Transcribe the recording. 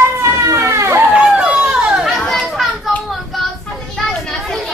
他是唱中文歌词，但其实。